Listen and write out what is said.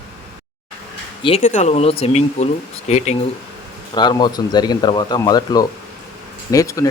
ఏకకాలంలో swimming pool, skating ప్రారంభోత్సవం జరిగిన తర్వాత మొదట్లో నేర్చుకునే.